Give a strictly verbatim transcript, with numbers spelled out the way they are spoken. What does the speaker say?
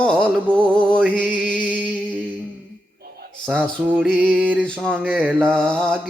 বহি, শাশুড়ির সঙ্গে লাগি।